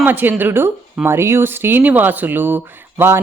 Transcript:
రామచంద్రుడు మరియు శ్రీనివాసులు.